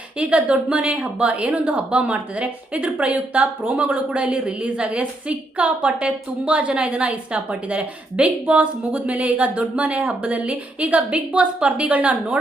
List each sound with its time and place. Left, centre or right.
0.2 s a woman's voice: right